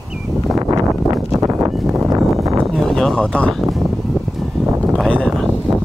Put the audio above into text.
那个鸟好大，白的。